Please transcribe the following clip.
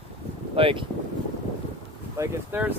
Like if there's